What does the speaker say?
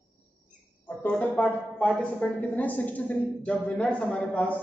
और total participant कितने? 63। जब विनर्स हमारे पास।